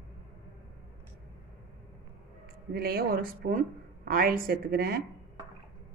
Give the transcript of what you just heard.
இதுலேயே ஒரு spoon oil சேர்த்துக்கிறேன்.